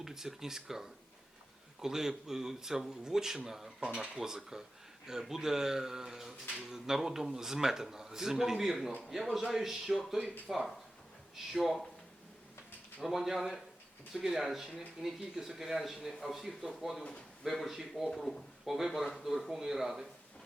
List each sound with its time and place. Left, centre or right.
0.0 s speech: centre
13.0 s speech: centre
17.0 s speech: left
17.4 s speech: centre
18.1 s speech: centre